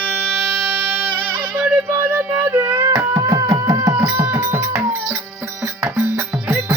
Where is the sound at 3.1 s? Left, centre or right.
Right.